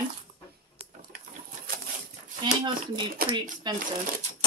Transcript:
Pantyhose can be pretty expensive.